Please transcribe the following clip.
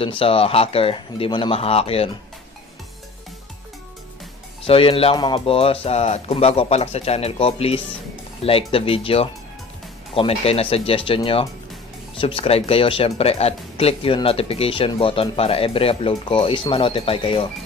Dun sa hacker, hindi mo na ma-hack yun. So yun lang mga boss, at kung bago pa lang sa channel ko, please like the video, comment kayo na suggestion nyo, subscribe kayo syempre, at click yung notification button para every upload ko is ma-notify kayo.